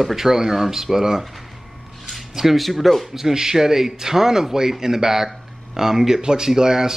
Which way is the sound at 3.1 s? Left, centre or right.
Centre.